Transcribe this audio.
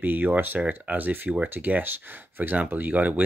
EURcert as if you were to get, for example, you got a